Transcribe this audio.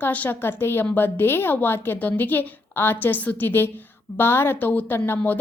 ಆಕಾಶಕತೆ ಎಂಬ ಧ್ಯೇಯ ವಾಕ್ಯದೊಂದಿಗೆ ಆಚರಿಸುತ್ತಿದೆ. ಭಾರತವು ತನ್ನ ಮೊದಲ.